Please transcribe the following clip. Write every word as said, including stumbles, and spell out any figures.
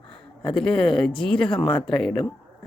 അതിൽ ജീരകം മാത്രം ഇടും.